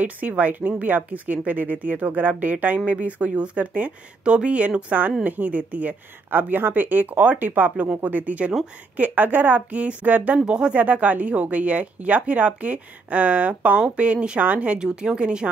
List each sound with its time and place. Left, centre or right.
0.0 s speech: right
4.2 s speech: right
6.3 s speech: right
7.7 s speech: right
10.5 s speech: right
10.8 s speech: right